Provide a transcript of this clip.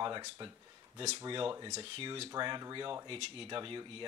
Products, but this reel is a Hewes brand reel, Hewes.